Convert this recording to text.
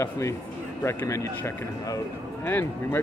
Definitely recommend you checking him out. And we might